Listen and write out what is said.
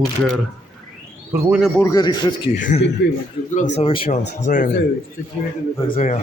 Burger. Podwójny burger i frytki. Dziękuję bardzo. Zdrowia. Wesołych świąt. Wzajemnie. Szczęśliwego Do widzenia.